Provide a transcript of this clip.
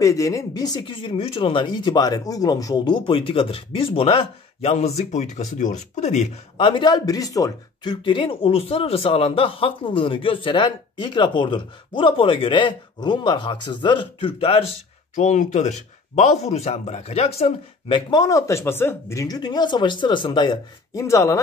ABD'nin 1823 yılından itibaren uygulamış olduğu politikadır. Biz buna yalnızlık politikası diyoruz. Bu da değil. Amiral Bristol, Türklerin uluslararası alanda haklılığını gösteren ilk rapordur. Bu rapora göre Rumlar haksızdır, Türkler çoğunluktadır. Balfour'u sen bırakacaksın. McMahon Antlaşması 1. Dünya Savaşı sırasında imzalanan